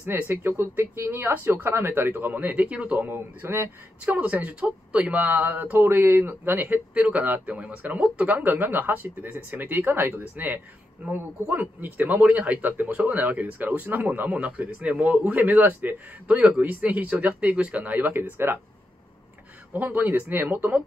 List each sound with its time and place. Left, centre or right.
0.3 s speech: right
19.7 s speech: right